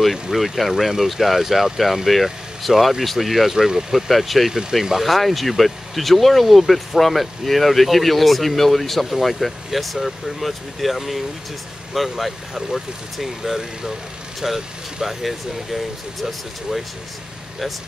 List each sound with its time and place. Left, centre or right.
0.0 s speech: centre
4.1 s speech: centre
4.5 s speech: centre
5.0 s speech: centre